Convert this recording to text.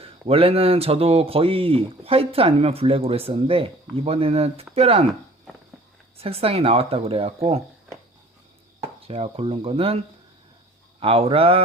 원래는 저도 거의 화이트 아니면 블랙으로 했었는데 이번에는 특별한 색상이 나왔다 그래갖고 제가 고른 거는 아우라.